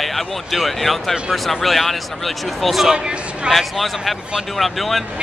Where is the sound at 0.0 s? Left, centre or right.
Centre.